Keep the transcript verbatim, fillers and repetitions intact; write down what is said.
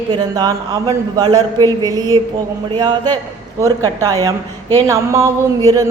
பிறந்தான். அவன் வளர்ப்பில் வெளியே போக முடியாத ஒரு கட்டாயம். என் அம்மாவும்.